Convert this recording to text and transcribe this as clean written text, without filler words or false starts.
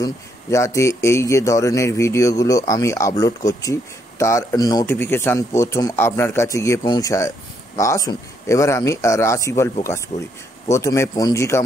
যাতে এই যে ধরনের ভিডিওগুলো আমি আপলোড করছি তার নোটিফিকেশান প্রথম আপনার কাছে গিয়ে পৌঁছায়। আসুন এবার আমি রাশিফল প্রকাশ করি। প্রথমে পঞ্জিকা।